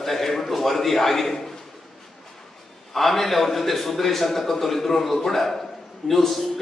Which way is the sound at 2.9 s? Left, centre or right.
Centre.